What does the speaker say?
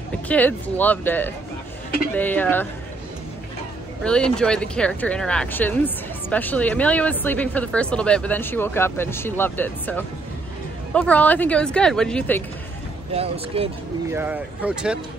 The kids loved it. They really enjoyed the character interactions, especially Amelia was sleeping for the first little bit, but then she woke up and she loved it. So overall, I think it was good. What did you think? Yeah, it was good. We pro tip,